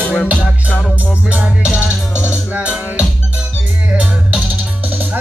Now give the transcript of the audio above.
When Black Shadow come in the dance tonight. Yeah.